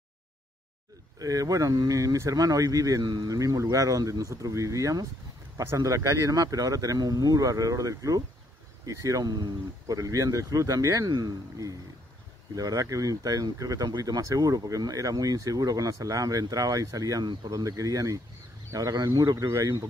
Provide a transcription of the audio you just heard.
Bueno, mis hermanos hoy viven en el mismo lugar donde nosotros vivíamos, pasando la calle nomás, pero ahora tenemos un muro alrededor del club. Hicieron por el bien del club también y la verdad que creo que está un poquito más seguro, porque era muy inseguro con las alambres, entraba y salían por donde querían y ahora con el muro creo que hay un poquito.